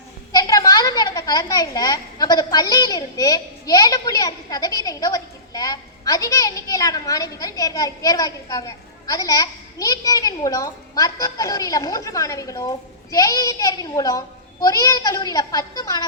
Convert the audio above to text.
சென்ற மாதம் நடந்த கலந்தாய்வுல நமது பள்ளியிலிருந்து 7.5% இடஒதுக்கீட்டுல அதிக எண்ணிக்கையிலான மாணவிகள் தேர்வாகியிருக்காங்க. அதுல நீட் தேர்வின் மூலம் மருத்துவக் கல்லூரியில 3 மாணவிகளும், JEE தேர்வின் மூலம் பொறியியல் கல்லூரியில 10 மாணவ.